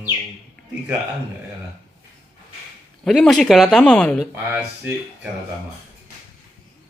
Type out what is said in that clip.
Tigaan ya lah. Berarti masih Galatama, Mas Lulut? Masih Galatama.